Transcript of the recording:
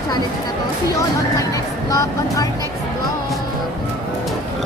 Challenge na to. See you all on my next vlog, on our next vlog.